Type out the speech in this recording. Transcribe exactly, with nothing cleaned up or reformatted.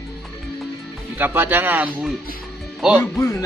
Nikapatana na mbuyu. Oh. Buyu.